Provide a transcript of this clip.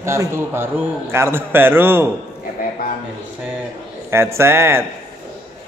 Kartu baru. Kartu baru. Headset. Headset.